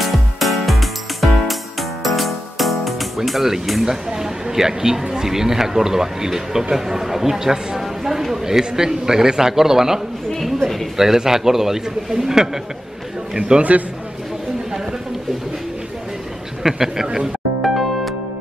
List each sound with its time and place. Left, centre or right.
0.0 s music: centre
5.2 s speech: centre
13.4 s a man's voice: right
16.6 s speech: centre
17.6 s music: centre